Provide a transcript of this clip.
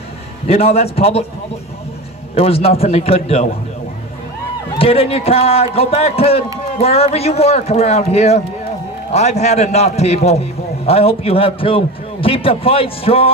You know, that's public. There was nothing they could do. Get in your car, go back to wherever you work around here. I've had enough, people. I hope you have too. Keep the fight strong.